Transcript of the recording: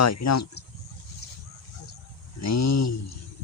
อยพี่น้อง นี่